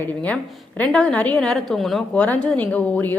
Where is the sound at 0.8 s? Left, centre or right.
Centre.